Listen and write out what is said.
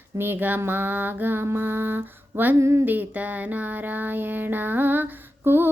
ನಿಗಮಾಗಮ ವಂದಿತ Narayana.